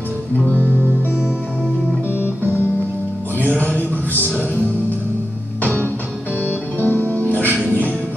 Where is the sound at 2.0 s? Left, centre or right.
Right.